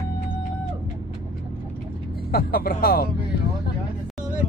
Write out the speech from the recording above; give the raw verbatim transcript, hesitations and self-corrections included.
Bravo.